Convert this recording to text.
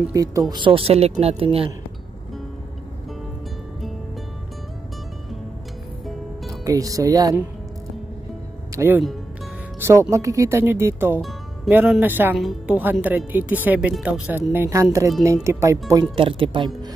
MP2. So select natin yan. Okay, so yan. Ayun. So makikita nyo dito, meron na siyang 287,995.35.